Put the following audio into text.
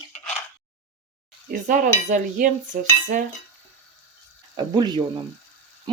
І зараз зальємо це все бульйоном.